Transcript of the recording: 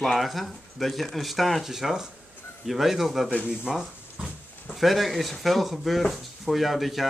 Plagen dat je een staartje zag. Je weet toch dat dit niet mag? Verder is er veel gebeurd voor jou dit jaar.